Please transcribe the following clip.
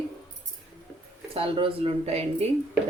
చాలా రోజులు ఉంటాయండి.